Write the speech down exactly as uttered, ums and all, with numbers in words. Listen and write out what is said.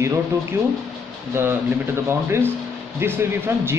to Q, the limit of the boundaries. This will be from